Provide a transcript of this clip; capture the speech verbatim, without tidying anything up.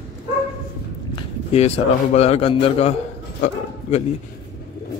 ये सराफा बाज़ार का अंदर का गली।